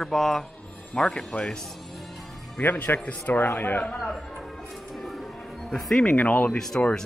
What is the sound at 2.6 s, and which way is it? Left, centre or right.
Speech, left.